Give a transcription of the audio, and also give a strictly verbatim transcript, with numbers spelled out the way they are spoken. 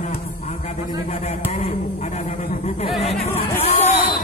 Angkat ini kepada Toli, ada satu Serbuko.